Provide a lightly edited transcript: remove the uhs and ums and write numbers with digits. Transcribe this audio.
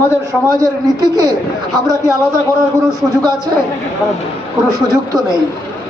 আমাদের সমাজের নীতিকে আমরা কি আলাদা করার কোনো সুযোগ আছে? কোনো সুযোগ তো নেই।